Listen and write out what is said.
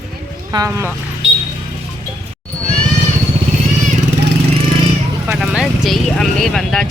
ஆமாம், இப்போ நம்ம ஜெய் அம்பே வந்தாச்சு.